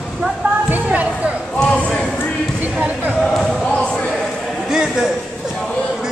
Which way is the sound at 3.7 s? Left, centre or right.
Centre.